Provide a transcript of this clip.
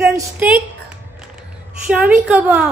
Chicken stick, Shami kebab.